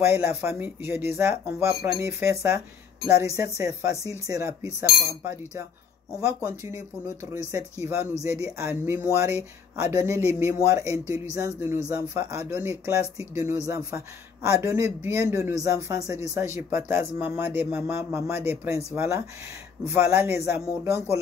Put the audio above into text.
Voyez la famille, j'ai déjà, on va prendre et faire ça. La recette, c'est facile, c'est rapide, ça prend pas du temps. On va continuer pour notre recette qui va nous aider à mémoirer, à donner les mémoires intelligence de nos enfants, à donner classique de nos enfants, à donner bien de nos enfants. C'est de ça que je partage maman des mamans, maman des princes. Voilà, voilà les amours. Donc,